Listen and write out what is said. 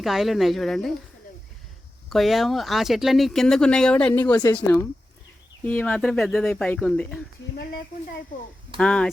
కాయలు ఉన్నాయి చూడండి. కొయ్యాము. ఆ చెట్లన్నీ కిందకు ఉన్నాయి కాబట్టి అన్నీ కోసేసినాం. ఈ మాత్రం పెద్దది పైకి ఉంది. చీమలు లేకుండా అయిపోవు.